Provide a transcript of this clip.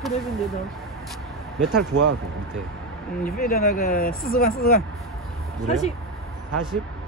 메탈 좋아, 그 밑에. 你费的那个40万，40万。 뭐래요? 40. 40?